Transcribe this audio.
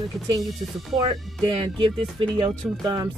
Continue to support, then give this video 2 thumbs